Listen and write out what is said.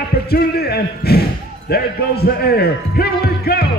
Opportunity, and there goes the air. Here we go.